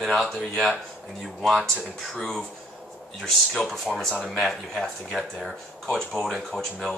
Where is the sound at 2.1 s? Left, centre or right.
Centre.